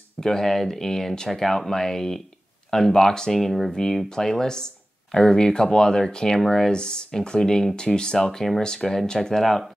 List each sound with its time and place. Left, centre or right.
0.2 s speech: centre
3.7 s speech: centre
6.7 s speech: left; by 9.7 s centre